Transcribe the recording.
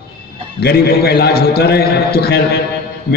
गरीबों का इलाज होता रहे। अब तो खैर।